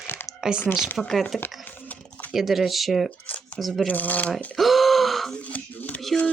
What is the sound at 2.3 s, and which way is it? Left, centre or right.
Speech, centre.